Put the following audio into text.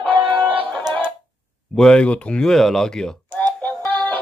뭐야, 이거 동요야, 락이야?